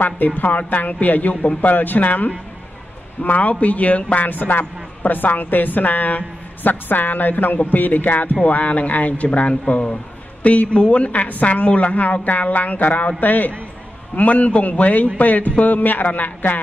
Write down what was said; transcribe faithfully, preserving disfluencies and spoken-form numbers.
បតិផលតាំងពីអាយុប្រាំពីរឆ្នាំ មកពីយើងបានស្ដាប់ព្រះសង្ឃទេសនាសិក្សានៅក្នុងគម្ពីរដីកាធម៌អានឹងឯងចម្រើនពរ។ ទីបួន អសមមូលហោកាលង្ករោតេ មិនវង្វេងពេលធ្វើមរណកា។